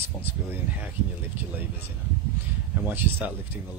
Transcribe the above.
Responsibility and how can you lift your levers in it. And once you start lifting the